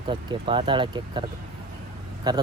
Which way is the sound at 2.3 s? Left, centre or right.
Centre.